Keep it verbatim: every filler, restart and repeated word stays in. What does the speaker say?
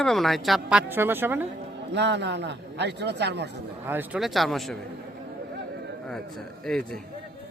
হবে মনে হয় চার পাঁচ ছয় মাস হবে না? না না না, হাইস্ট হলো চার মাস হবে। হাইস্ট হলে চার মাস হবে। আচ্ছা, এই যে।